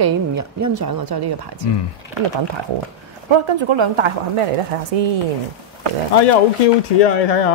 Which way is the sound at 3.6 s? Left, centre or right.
Right.